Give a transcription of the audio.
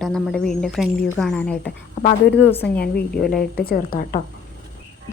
നമ്മുടെ വീടിന്റെ front view കാണാനായിട്ട്. അപ്പോൾ അതൊരു ദിവസം ഞാൻ വീഡിയോയിലായിട്ട് ചേർത്താം കേട്ടോ.